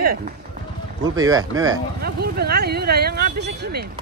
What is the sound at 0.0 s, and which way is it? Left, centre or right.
Speech, right.